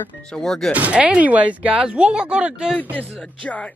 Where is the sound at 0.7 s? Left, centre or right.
Right.